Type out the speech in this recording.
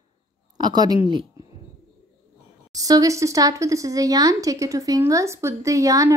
accordingly. So guys, to start with, this is a yarn. Take your two fingers, put the yarn